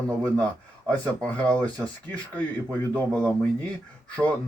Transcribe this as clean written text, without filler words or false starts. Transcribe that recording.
Новина. Ася погралася з кішкою і повідомила мені, що